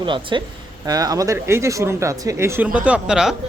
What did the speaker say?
আছে। আমাদের এই যে শোরুমটা আছে, এই শোরুমটাতেও আপনারা